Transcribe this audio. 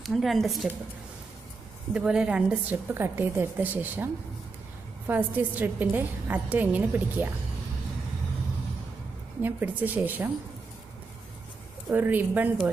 രണ്ട് സ്ട്രിപ്പ് ഇതുപോലെ രണ്ട് സ്ട്രിപ്പ് കട്ട് ചെയ്തെടുത്ത ശേഷം ഫസ്റ്റ് സ്ട്രിപ്പിന്റെ അറ്റം ഇങ്ങനെ പിടിക്കുക. ഞാൻ പിടിച്ച ശേഷം ഒരു റിബൺ പോലെ.